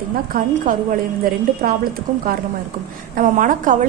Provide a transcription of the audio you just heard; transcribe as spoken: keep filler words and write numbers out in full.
கண் கருவளையம், இந்த ரெண்டு ப்ராப்ளத்துக்கும் காரணமாக இருக்கும். நம்ம மனக்கவலை.